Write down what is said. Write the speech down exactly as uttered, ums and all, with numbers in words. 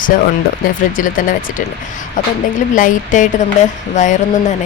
ഉണ്ട്, ഞാൻ ഫ്രിഡ്ജിൽ തന്നെ വെച്ചിട്ടുണ്ട്. അപ്പോൾ എന്തെങ്കിലും ലൈറ്റായിട്ട് നമ്മുടെ വയറൊന്നും നന.